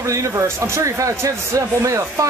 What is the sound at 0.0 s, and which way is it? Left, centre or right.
Speech, right.